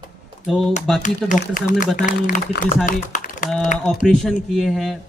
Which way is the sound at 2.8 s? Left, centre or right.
Left.